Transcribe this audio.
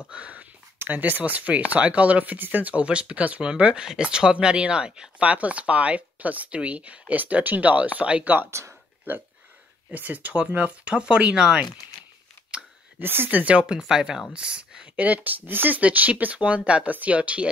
And this was free. So I got a little 50 cents over because remember, it's $12.99. 5 plus 5 plus 3 is $13. So I got, look, it says $12.49. This is the 0.5 ounce. This is the cheapest one that the CRT.